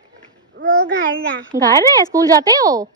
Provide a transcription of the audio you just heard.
वो घर है। घर है, स्कूल जाते हो?